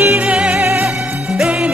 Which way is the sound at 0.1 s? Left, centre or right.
Centre.